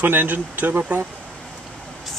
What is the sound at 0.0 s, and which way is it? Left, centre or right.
Speech, right.